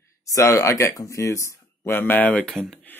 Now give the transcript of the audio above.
So I get confused. We're American.